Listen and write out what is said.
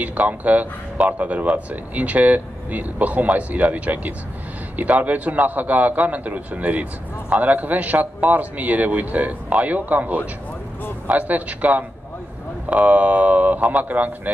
Իր կամքը պարտադրված է։ Ինչ է բխում այս իրավիճակից։ Ի տարբերություն նախագահական ընտրություններից, հանրաքվեն շատ պարզ մի երևույթ է՝ այո կամ ոչ։ Այստեղ չկան համակրանքներ։